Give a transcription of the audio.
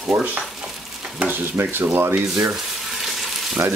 Course, this just makes it a lot easier. And I